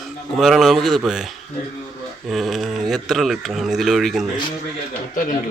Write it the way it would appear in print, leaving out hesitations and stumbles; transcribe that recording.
കുമാരാണ്, നമുക്കിതിപ്പോൾ എത്ര ലിറ്ററാണ് ഇതിലൊഴിക്കുന്നത്? മൊത്തം 2.